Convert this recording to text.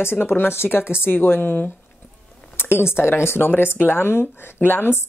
Haciendo por una chica que sigo en Instagram y su nombre es Glams.